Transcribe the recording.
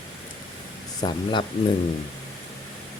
สำหรับหนึ่ง